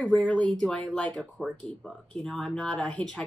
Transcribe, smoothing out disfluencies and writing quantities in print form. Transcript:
Rarely do I like a quirky book. You know, I'm not a Hitchhiker's